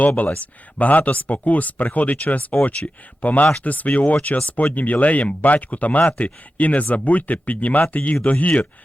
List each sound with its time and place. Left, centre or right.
0.0 s speech: left